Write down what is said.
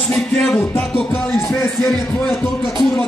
Mi kevu, tako kališ bes jer je tvoja tolika kurva.